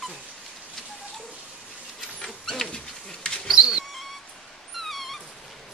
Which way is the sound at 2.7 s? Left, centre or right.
Centre.